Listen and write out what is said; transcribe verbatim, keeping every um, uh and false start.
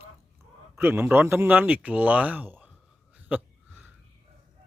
เครื่องน้ำร้อนทำงานอีกแล้ว